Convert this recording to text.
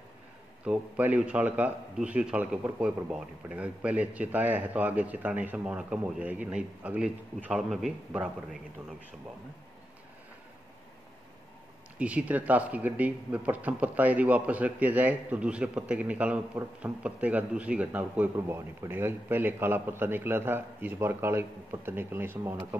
तो पहली उछाल का दूसरी उछाल के ऊपर कोई प्रभाव नहीं पड़ेगा। पहले चिताया है तो आगे चिताने की संभावना कम हो जाएगी, नहीं अगली उछाल में भी बराबर रहेंगी दोनों की संभावना। इसी तरह ताश की गड्डी में प्रथम पत्ता यदि वापस रख दिया जाए तो दूसरे पत्ते के निकालने में प्रथम पत्ते का दूसरी घटना पर कोई प्रभाव नहीं पड़ेगा। पहले काला पत्ता निकला था, इस बार काले पत्ते निकलने की संभावना कम।